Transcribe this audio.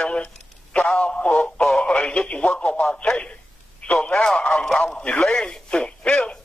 File for and get to work on my case. So now I'm delayed to the 5th.